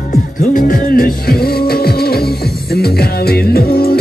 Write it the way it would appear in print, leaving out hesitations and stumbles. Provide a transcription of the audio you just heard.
ཐུགས་ལྷོད་ལྷོད་བཞུགས། སེམས་དགའ་བའི་གླུ།